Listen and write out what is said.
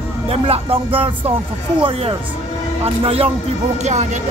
Them locked down Girls Town for 4 years and the young people can't get.